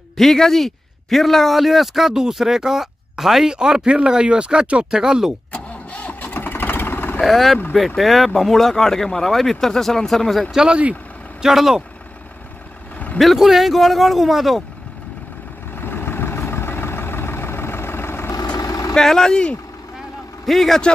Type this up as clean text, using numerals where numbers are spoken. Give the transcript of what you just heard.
ठीक है जी। फिर लगा लियो इसका दूसरे का हाई और फिर लगाइयो इसका चौथे का लो। ए बेटे बमूड़ा काट के मारा भाई भीतर से, सलेंसर में से। चलो जी चढ़ लो, बिल्कुल यहीं गोल गोल घुमा दो। पहला जी, ठीक है, चलो।